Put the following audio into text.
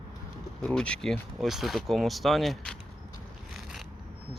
Ручки ось у такому стані.